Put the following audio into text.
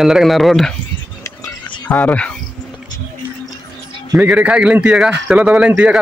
ᱧᱮᱞ ᱫᱟᱲᱮᱭᱟᱜ ᱠᱟᱱᱟ ᱨᱳᱰ᱾ ᱟᱨ ᱢᱤᱫ ᱜᱷᱟᱹᱲᱤᱡ ᱠᱷᱟᱡ ᱜᱮᱞᱤᱧ ᱛᱤᱭᱟᱹᱜᱟ᱾ ᱪᱚᱞᱚ ᱛᱚᱵᱮ ᱞᱤᱧ ᱛᱤᱭᱟᱹᱜᱟ᱾